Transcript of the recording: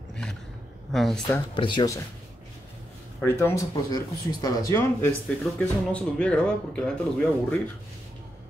Vean, está preciosa. Ahorita vamos a proceder con su instalación. Creo que eso no se los voy a grabar porque la neta los voy a aburrir.